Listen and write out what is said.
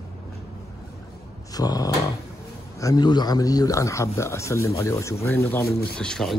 فعملوا له عملية، والآن حابة أسلم عليه وأشوف. هي نظام المستشفى.